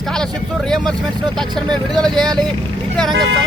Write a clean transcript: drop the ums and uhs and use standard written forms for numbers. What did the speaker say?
Scholarships, reimbursements తక్షణమే విడుదల చేయాలి. విద్యారంగ.